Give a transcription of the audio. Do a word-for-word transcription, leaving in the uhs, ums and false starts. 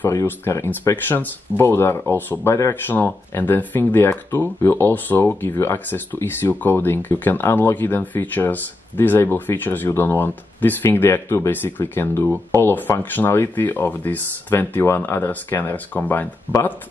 For used car inspections. Both are also bidirectional, and then ThinkDiag two will also give you access to E C U coding. You can unlock hidden features, disable features you don't want. This ThinkDiag two basically can do all of functionality of these twenty-one other scanners combined. But